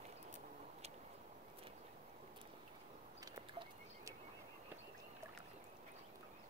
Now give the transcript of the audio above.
(no speech)